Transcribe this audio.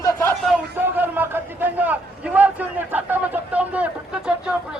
100% ఉద్యోగాలు మాకు ఖచ్చితంగా ఇవ్వాల్సి ఉంది. చట్టం చెప్తా ఉంది. Fifth schedule.